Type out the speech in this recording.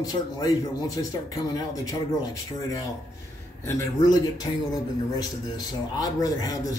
Certain ways, but once they start coming out, they try to grow like straight out, and they really get tangled up in the rest of this. So I'd rather have this.